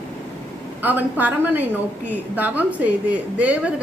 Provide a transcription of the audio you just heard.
அவன் பரமனை நோக்கி தவம் செய்து தேவர்கள்.